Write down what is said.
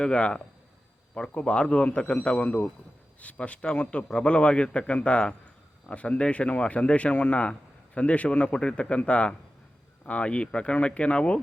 ಉಪಯೋಗ ಪಡ್ಕೋಬಾರ್ದು ಅಂತಕ್ಕಂಥ ಒಂದು ಸ್ಪಷ್ಟ ಮತ್ತು ಪ್ರಬಲವಾಗಿರ್ತಕ್ಕಂಥ ಸಂದೇಶವನ್ನು ಕೊಟ್ಟಿರ್ತಕ್ಕಂಥ ಈ ಪ್ರಕರಣಕ್ಕೆ ನಾವು.